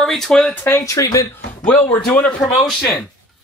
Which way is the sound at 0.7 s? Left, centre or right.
Left.